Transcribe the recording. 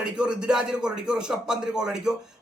അടിക്കോ, ഋതുരാജിന് ഗോളടിക്കോ, ഋഷഭ് പന്തിന് ഗോളടിക്കോ?